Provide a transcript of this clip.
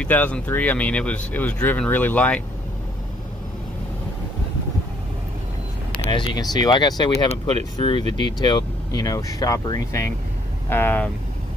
2003, I mean, it was driven really light. And as you can see, like I said, we haven't put it through the detailed, you know, shop or anything.